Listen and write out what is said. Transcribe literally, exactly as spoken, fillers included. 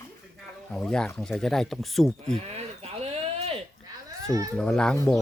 เอายากสงสัยจะได้ต้องสูบอีก สูบแล้วก็ล้างบ่อ